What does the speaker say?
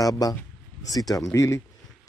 762.